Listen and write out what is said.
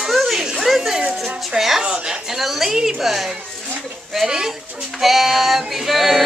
Absolutely. What is it? It's a trash and a ladybug. Ready? Happy birthday.